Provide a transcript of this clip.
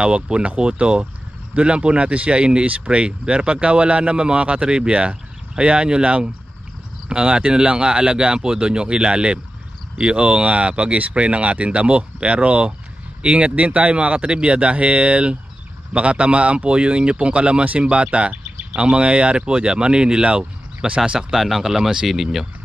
Tawag po na kuto. Doon lang po natin siya ini-spray. Pero pagka wala naman mga katribya, hayaan nyo lang, ang atin na lang aalagaan po doon yung ilalim, yung pag-spray ng ating damo. Pero ingat din tayo mga katribya dahil baka tamaan po yung inyo pong kalamansing bata. Ang mangyayari po dyan, maninilaw, masasaktan ang kalamansi ninyo.